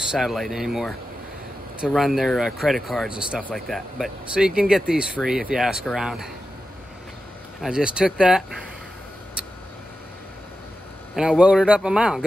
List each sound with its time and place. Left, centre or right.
0.0 s speech: centre
7.6 s speech: centre
11.1 s speech: centre